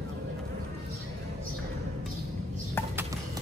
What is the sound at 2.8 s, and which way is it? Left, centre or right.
Music, centre.